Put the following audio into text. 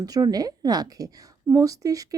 নিয়ন্ত্রণে রাখে। মস্তিষ্কের।